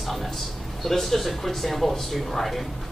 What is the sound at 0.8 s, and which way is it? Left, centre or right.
Speech, centre.